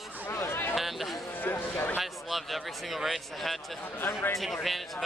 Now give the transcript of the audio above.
And I just loved every single race. I had to take advantage of.